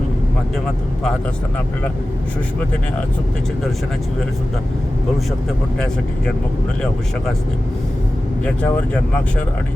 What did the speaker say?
माध्यमातून पाहत असताना आपल्याला सूक्ष्मतेने अचूकतेचे दर्शनाची वेळसुद्धा करू शकते, पण त्यासाठी जन्मकुंडली आवश्यक असते, ज्याच्यावर जन्माक्षर आणि.